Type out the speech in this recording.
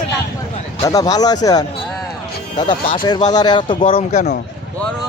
দাদা ভালো আছেন? দাদা পাটের বাজারে এত গরম কেন?